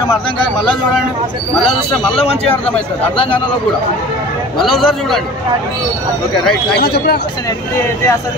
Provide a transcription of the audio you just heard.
అర్థం కాదు, మళ్ళీ చూడండి, మళ్ళీ చూస్తే మళ్ళీ మంచిగా అర్థమవుతుంది. అర్థం కాని కూడా మళ్ళీ ఒకసారి చూడండి. Okay right. Entry అయితే అసలు.